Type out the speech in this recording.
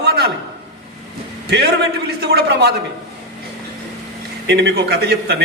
అనాలి. పేరు పెట్టి పిలిస్తే కూడా ప్రమాదమే. నేను మీకు ఒక కథ చెప్తాను.